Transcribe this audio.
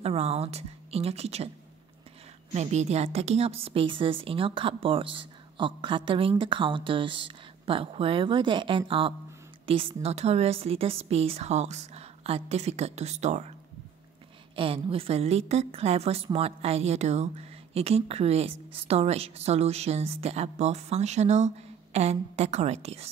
Around in your kitchen. Maybe they are taking up spaces in your cupboards or cluttering the counters, but wherever they end up, these notorious little space hogs are difficult to store. And with a little clever smart idea though, you can create storage solutions that are both functional and decorative.